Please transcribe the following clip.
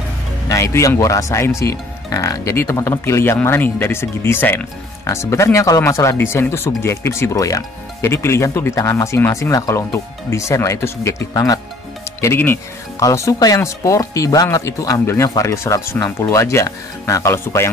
Nah, itu yang gue rasain sih. Nah, jadi teman-teman pilih yang mana nih dari segi desain. Nah, sebenarnya kalau masalah desain itu subjektif sih bro ya. Jadi pilihan tuh di tangan masing-masing lah kalau untuk desain lah, itu subjektif banget. Jadi gini, kalau suka yang sporty banget itu ambilnya Vario 160 aja. Nah, kalau suka yang